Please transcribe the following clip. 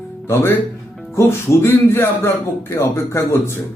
তবে খুব সুদিন যে আপনার পক্ষে অপেক্ষা করছে।